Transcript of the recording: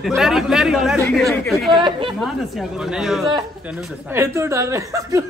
گلہری، گلہری، گلہری۔ نہ دسیا کرو۔ نہیں، تینوں دساں۔ ایہہ توں ڈر۔